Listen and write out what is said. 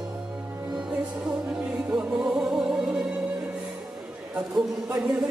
Escondido amor, acompañado.